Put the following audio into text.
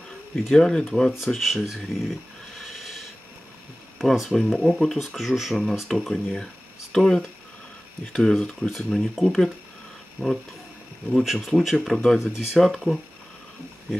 В идеале 26 гривен. По своему опыту скажу, что она столько не стоит. Никто ее за такую цену не купит. Вот, в лучшем случае продать за десятку.